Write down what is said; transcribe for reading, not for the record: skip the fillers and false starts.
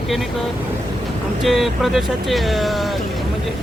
केनेकर, आमचे प्रदेशाचे म्हणजे.